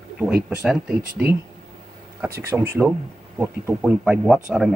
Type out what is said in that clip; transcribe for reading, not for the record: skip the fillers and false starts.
to 8% HD, at 6 ohms load, 42.5 watts RMS.